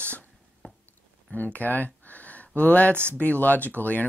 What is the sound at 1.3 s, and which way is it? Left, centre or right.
Speech, left.